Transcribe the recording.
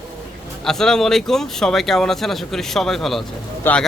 আসসালামু আলাইকুম, সবাই কেমন আছেন? আশা করি সবাই ভালো আছেন। তো।